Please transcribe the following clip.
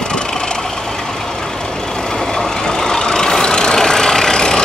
(no speech)